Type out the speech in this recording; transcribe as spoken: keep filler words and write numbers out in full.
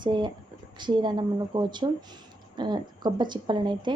క్షీరాన్నం అనుకోవచ్చు. కొబ్బరి చిప్పలనైతే.